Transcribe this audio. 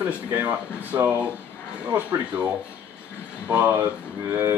Finished the game up, so it was pretty cool. But